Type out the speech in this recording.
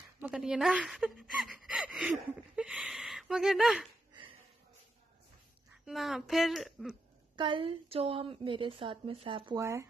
मगर ये ना, मगर ना फिर कल जो हम मेरे साथ में सैप हुआ है।